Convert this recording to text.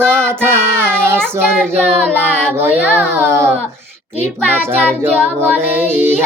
কথা আশ্চর্য লাগয়। কৃপাচার্য বলে।